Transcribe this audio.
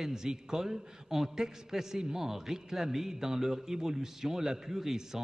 Écoles ont expressément réclamé dans leur évolution la plus récente.